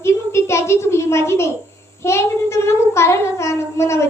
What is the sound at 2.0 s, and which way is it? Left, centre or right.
Child singing, left.